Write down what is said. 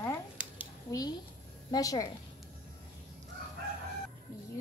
We measure. We